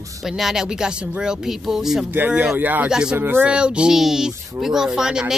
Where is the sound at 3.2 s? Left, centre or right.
Right.